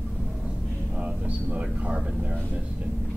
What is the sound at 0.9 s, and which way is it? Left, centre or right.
Speech, right.